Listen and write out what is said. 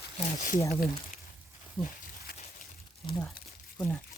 มาเคลียร์เบิ่ง นี่ เห็นบ่ พุ้นน่ะ